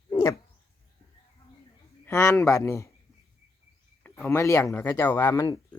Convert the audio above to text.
เงียบ ห่านบัดนี้ เอามาเลี้ยงเนาะ เขาเจ้าว่ามัน